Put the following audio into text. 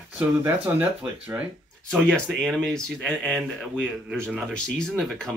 So that's on Netflix, right? So yes, the anime season, and there's another season of it coming.